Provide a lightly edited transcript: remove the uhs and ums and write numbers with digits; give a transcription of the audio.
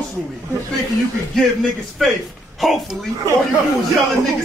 Thinking you can give niggas faith. Hopefully, all you do is yelling niggas.